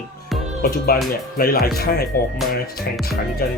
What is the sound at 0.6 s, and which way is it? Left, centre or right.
Speech, left.